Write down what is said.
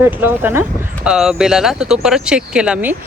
भेटला होता ना बेलाला, तर तो परत चेक केला मी.